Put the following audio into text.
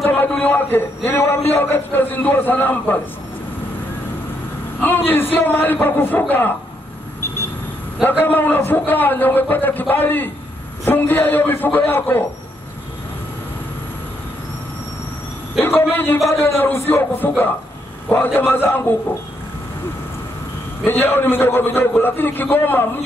Utamaduni wake. Niliwaambia wakati tunazindua sanamu pale, mji sio mahali pa kufuga, na kama unafuga na umepata kibali, fungia hiyo mifugo yako. Iko miji bado inaruhusiwa kufuga kwa jamaa zangu huko, miji yao ni midogo midogo, lakini Kigoma mji.